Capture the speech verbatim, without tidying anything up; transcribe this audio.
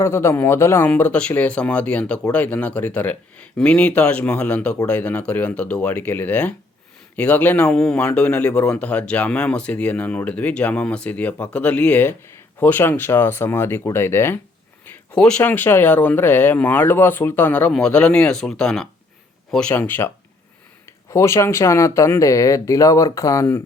ಭಾರತದ ಮೊದಲ ಅಮೃತಶಿಲೆಯ ಸಮಾಧಿ ಅಂತ ಕೂಡ ಇದನ್ನು ಕರೀತಾರೆ. ಮಿನಿ ತಾಜ್ ಮಹಲ್ ಅಂತ ಕೂಡ ಇದನ್ನು ಕರೆಯುವಂಥದ್ದು ವಾಡಿಕೆಯಲ್ಲಿದೆ. ಈಗಾಗಲೇ ನಾವು ಮಾಂಡುವಿನಲ್ಲಿ ಬರುವಂತಹ ಜಾಮಾ ಮಸೀದಿಯನ್ನು ನೋಡಿದ್ವಿ. ಜಾಮಾ ಮಸೀದಿಯ ಪಕ್ಕದಲ್ಲಿಯೇ ಹೋಶಾಂಗ್ ಶಾ ಸಮಾಧಿ ಕೂಡ ಇದೆ. ಹೋಶಾಂಗ್ ಶಾ ಯಾರು ಅಂದರೆ ಮಾಳ್ವಾ ಸುಲ್ತಾನರ ಮೊದಲನೆಯ ಸುಲ್ತಾನ ಹೋಶಾಂಗ್ ಶಾ. ಹೋಶಾಂಗ್ ಶಾನ ತಂದೆ ದಿಲಾವರ್ ಖಾನ್.